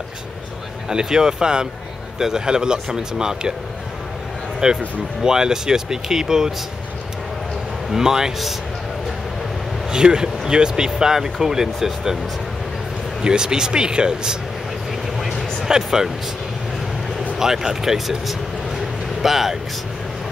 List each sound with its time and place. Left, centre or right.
0.8 s speech: centre
4.6 s speech: centre
7.9 s speech: centre
9.8 s speech: centre
13.2 s speech: centre
15.6 s speech: centre
17.4 s speech: centre